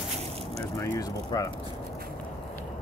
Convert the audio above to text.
There's my usable product.